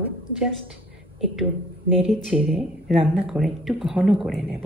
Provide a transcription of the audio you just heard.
Just একটু নেড়ে চেড়ে রান্না করে একটু ঘন করে নেব।